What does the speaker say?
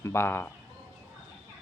বা।